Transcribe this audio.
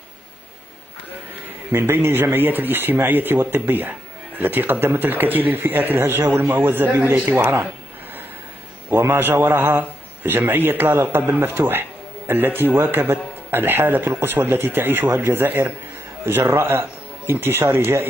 من بين الجمعيات الاجتماعية والطبية التي قدمت الكثير للفئات الهشة والمعوزة بولاية وهران وما جاورها جمعية لالا القلب المفتوح التي واكبت الحالة القصوى التي تعيشها الجزائر جراء انتشار جائحة.